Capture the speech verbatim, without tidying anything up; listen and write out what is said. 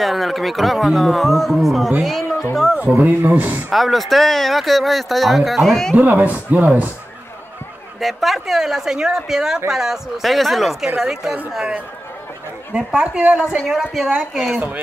En el micrófono. Rubén, sobrinos, sobrinos. Habla usted, va que va está allá. A ver, a ver, de una vez, de una vez. De parte de la señora Piedad para sus Pégueselo. Hermanos que radican. A ver. De parte de la señora Piedad que.